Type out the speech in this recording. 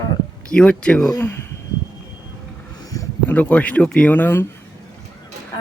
কি হচ্ছে গো? এত কষ্ট পেও না।